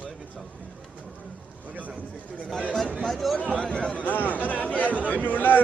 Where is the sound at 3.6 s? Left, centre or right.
Left.